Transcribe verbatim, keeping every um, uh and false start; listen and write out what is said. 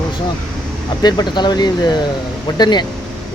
வருஷம் அப்பேற்பட்ட தலைவலி இந்த உடனே.